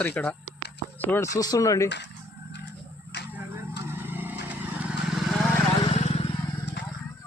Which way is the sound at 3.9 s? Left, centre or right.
Right.